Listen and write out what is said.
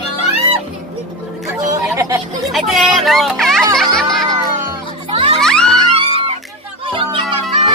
Ay, pero.